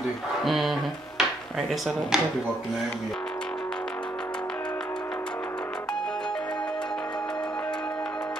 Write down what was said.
Mm-hmm. Right, that's a little.